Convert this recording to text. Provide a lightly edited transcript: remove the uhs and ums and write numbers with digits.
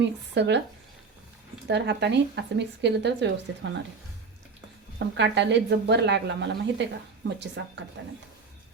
Mix सगळं. तर हाताने असं मिक्स केलं तरच व्यवस्थित होणार आहे. पण काटा लय जब्बर लागला मला, माहिती आहे का, मच्छी साफ करताना.